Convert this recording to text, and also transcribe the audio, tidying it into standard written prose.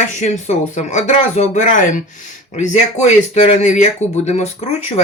Змащуємо соусом. Одразу обираємо, з якої сторони в яку будемо скручувати.